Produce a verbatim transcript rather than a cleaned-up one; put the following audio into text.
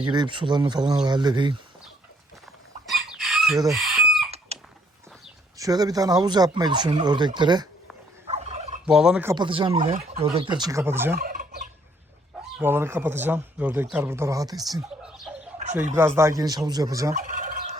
Gireyim, sularını falan halledeyim. Şöyle şöyle bir tane havuz yapmayı düşünüyorum ördeklere. Bu alanı kapatacağım yine. Ördekler için kapatacağım. Bu alanı kapatacağım. Ördekler burada rahat etsin. Şöyle biraz daha geniş havuz yapacağım.